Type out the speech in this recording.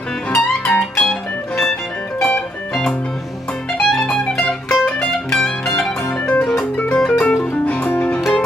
(no speech)